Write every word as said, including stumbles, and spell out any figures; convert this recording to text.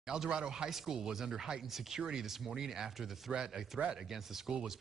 El Dorado High School was under heightened security this morning after the threat, a threat against the school was.